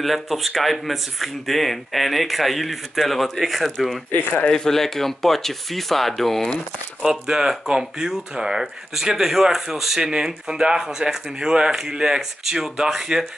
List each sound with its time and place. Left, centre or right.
0.0 s speech: centre
4.1 s speech: left
4.5 s speech: centre
7.0 s speech: centre